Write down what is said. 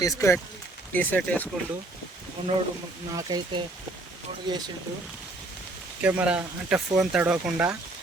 T shirt వేసుకుండు. మనోడు నాకైతే గొడుగు వేసిండు, కెమెరా అంటే ఫోన్ తడవకుండా.